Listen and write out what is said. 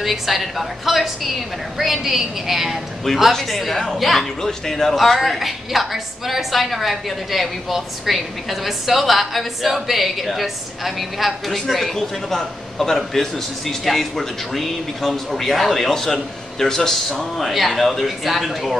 Really excited about our color scheme and our branding, and Well, you really stand out. Yeah. I mean, you really stand out on the street. Yeah, when our sign arrived the other day, we both screamed because it was so loud. I was so big, and just, I mean, we have really great. But isn't that the cool thing about a business is these days where the dream becomes a reality? All of a sudden, there's a sign, you know, there's inventory.